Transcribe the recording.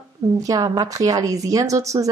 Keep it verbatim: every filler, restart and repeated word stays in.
ja, materialisieren sozusagen.